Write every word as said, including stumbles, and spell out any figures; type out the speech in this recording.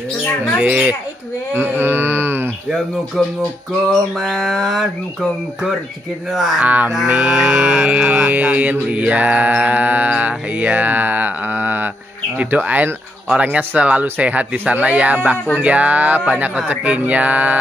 Nggih. Mm-mm. Ya muga-muga, Mas, muga-muga rezekine lancar. Amin. Iya, iya. Uh, didoain orangnya selalu sehat di sana ya, Mbah Kung ya, banyak rezekinya.